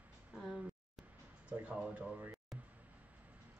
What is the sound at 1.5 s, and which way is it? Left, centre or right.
Speech, right.